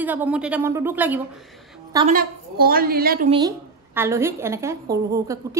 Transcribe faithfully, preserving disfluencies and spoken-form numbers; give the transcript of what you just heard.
যাব, মোৰ তেতিয়া মনটো দুখ লাগিব। তাৰমানে কল দিলে তুমি আলহীক এনেকৈ সৰু সৰুকৈ কুটি।